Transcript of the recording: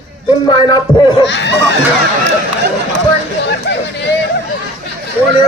तुन मायना फोन. कोण?